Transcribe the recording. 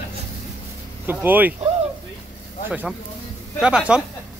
Good boy. Sorry, Tom. Grab that, Tom.